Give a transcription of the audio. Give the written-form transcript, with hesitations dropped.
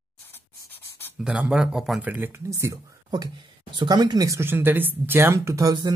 The number of unpaired electron is 0. Okay, so coming to next question, that is JAM 2000.